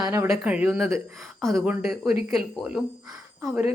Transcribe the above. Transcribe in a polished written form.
അവിടെ കഴിയുന്നത്. അതുകൊണ്ട് ഒരിക്കൽ പോലും അവർ.